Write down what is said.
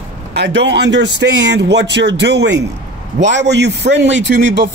I don't understand what you're doing. Why were you friendly to me before?